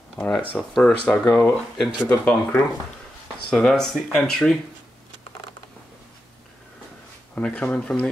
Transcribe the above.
All right, so first I'll go into the bunkroom. So that's the entry. When I come in from the